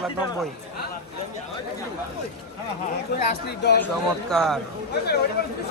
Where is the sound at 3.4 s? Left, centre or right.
Left.